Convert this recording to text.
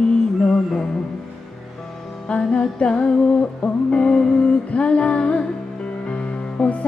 のもあなたを思うから。